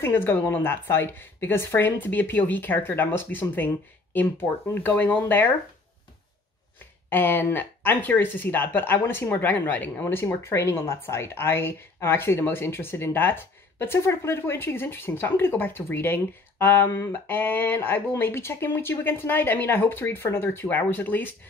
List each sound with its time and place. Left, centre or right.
0.0 s a woman's voice: left
7.1 s a woman's voice: left
10.4 s a woman's voice: left